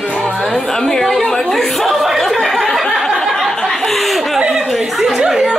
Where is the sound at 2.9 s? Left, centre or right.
Centre.